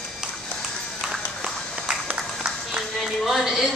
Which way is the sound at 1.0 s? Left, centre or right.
Centre.